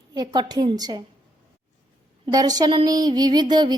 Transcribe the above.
એ કઠિન છે. દર્શનની વિવિધ.